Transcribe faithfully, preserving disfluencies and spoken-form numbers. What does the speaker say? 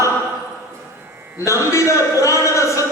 ನಂಬಿದ ಪುರಾಣದ.